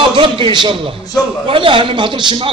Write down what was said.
بربي ان شاء الله. ان شاء الله. وعلاه أنا ما هضرتش معاك.